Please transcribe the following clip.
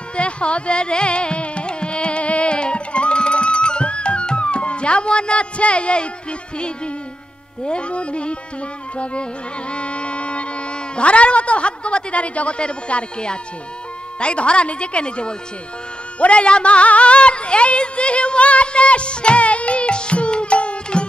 হবে রে, যেমন আছে এই পৃথিবী তেমনি ঠিক রবে। ধরার মতো ভাগ্যবতী নারী জগতের বুকে আর কে আছে? তাই ধরা নিজেকে নিজে বলছে, ওরে আমার এই জীবনে সেই।